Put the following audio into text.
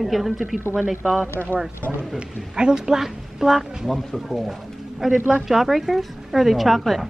Give them to people when they fall off their horse. $1.50. Are those black lumps of coal? Are they black jawbreakers? Or are they chocolate?